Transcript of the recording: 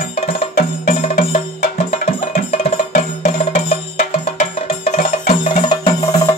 (no speech)